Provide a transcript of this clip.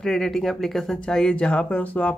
Free dating application चाहिए जहाँ पर दोस्तों आप।